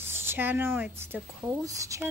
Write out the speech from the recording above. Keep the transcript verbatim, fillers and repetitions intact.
Channel. It's the Cole's channel.